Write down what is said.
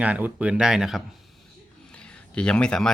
งานอาวุธปืนได้นะครับ จะยังไม่สามารถ